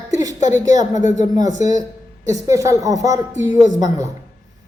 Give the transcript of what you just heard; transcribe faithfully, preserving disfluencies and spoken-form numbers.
একত্রিশ তারিখে আপনাদের জন্য আছে special offer US Bangla.